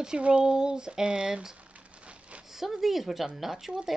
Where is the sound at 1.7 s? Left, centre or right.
Right.